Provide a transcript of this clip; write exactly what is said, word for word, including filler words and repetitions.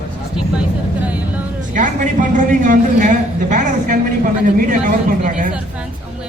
District wise இருக்கிற எல்லாரும் scan பண்ணி பண்றவங்க இங்க வந்துருங்க. இந்த பேனரை ஸ்கேன் பண்ணி பண்ணுங்க, மீடியா கவர் பண்றாங்க. சார் ஃபேன்ஸ் அவங்க.